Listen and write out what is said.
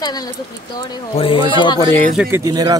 Los suscriptores. Por eso es que tiene razón.